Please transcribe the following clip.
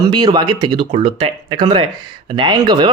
ಗಂಭೀರವಾಗಿ ತೆಗೆದುಕೊಳ್ಳುತ್ತೆ. ಯಾಕಂದ್ರೆ ನ್ಯಾಯಾಂಗ ವ್ಯವಸ್ಥೆ.